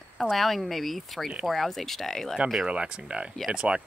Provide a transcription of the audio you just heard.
Allowing maybe 3 to 4 hours each day. Like, it's going to be a relaxing day. Yeah. It's like